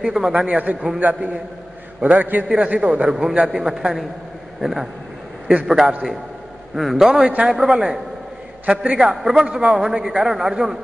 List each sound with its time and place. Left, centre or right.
0.0 s a man's voice: centre
0.5 s a man's voice: right
2.4 s a man's voice: centre
7.2 s a man's voice: right
7.5 s a man's voice: centre
9.1 s a man's voice: centre
9.6 s a man's voice: centre